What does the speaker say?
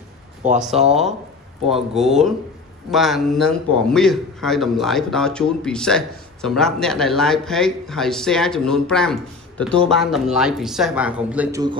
ពណ៌សពណ៌ gold បាទនិងពណ៌មាសហើយតម្លៃផ្ដល់ជូនពិសេសសម្រាប់អ្នកដែល like page ហើយ share ចំនួន5ទទួលបានតម្លៃពិសេសបាទកុំភ្លេចជួយ។